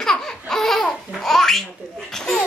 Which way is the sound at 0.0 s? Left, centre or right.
Centre.